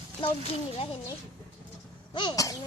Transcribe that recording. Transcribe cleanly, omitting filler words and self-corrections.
โดนกินอีกแล้วเห็นไหม แม่เห็นไหม